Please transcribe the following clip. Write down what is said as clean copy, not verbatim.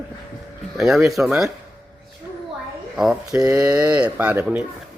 เป็นไงวินสวยไหม สวย โอเคป่าเดี๋ยวพรุ่งนี้